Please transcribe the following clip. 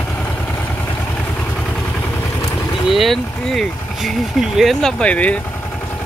ఏంటి ఏందబ్బా ఇది?